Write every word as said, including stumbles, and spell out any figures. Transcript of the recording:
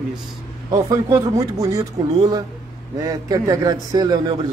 Oh, foi um encontro muito bonito com Lula, né? Quero te agradecer, Leonel.